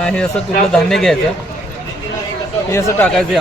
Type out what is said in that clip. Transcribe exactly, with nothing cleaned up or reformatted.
हे असं कुठलं धान्य घ्यायचं, हे असं टाकायचं.